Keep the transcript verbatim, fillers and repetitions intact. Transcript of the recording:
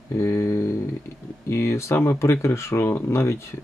Е, І саме прикре, що навіть